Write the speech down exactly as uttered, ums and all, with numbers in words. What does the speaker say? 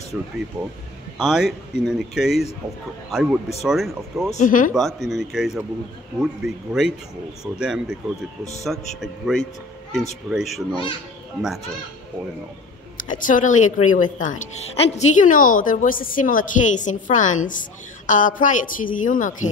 People. I, in any case, of course, I would be sorry, of course, mm-hmm. but in any case, I would, would be grateful for them because it was such a great inspirational matter, all in all. I totally agree with that. And do you know there was a similar case in France uh, prior to the Ummo case?